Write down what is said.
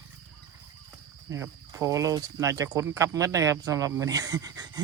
นี่ครับพอเราน่าจะขนกลับหมดนะครับสำหรับมื้อนี้